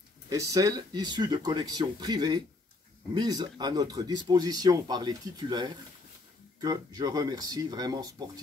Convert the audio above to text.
Et celles issues de collections privées mises à notre disposition par les titulaires, que je remercie vraiment sportivement.